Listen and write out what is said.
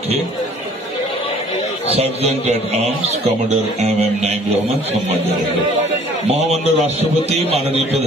Sergeant at Arms Commodore M M Naim Rahman সম্মান জানালেন। মহামান্য রাষ্ট্রপতি, মাননীয়।